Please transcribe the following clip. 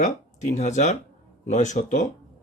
3900।